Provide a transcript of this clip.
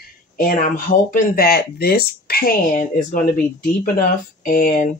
And I'm hoping that this pan is going to be deep enough and